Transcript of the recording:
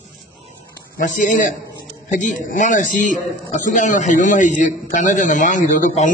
ꯃꯁꯤ ꯑꯩꯅ ꯍꯥꯏꯗꯤ ꯃꯥꯅ ꯁꯤ ꯑꯁꯨꯛ ꯌꯥꯝꯅ ꯍꯩꯕ ꯃꯍꯩꯁꯦ ꯀꯥꯟꯅꯗꯅ ꯃꯥꯡꯈꯤꯗꯧꯗꯣ ꯄꯥꯝꯃꯨ꯫